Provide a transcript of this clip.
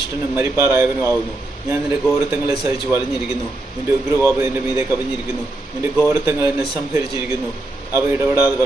ദുഷ്ടനും മരിപ്പാറായവനും ആവുന്നു. ഞാൻ നിന്റെ ഘോരത്വങ്ങളെ സഹിച്ചു വലഞ്ഞിരിക്കുന്നു. നിന്റെ ഉഗ്രകോപം എന്റെ മീതെ കവിഞ്ഞിരിക്കുന്നു. നിന്റെ ഘോരത്വങ്ങൾ എന്നെ സംഹരിച്ചിരിക്കുന്നു. അവ ഇടപെടാതെ.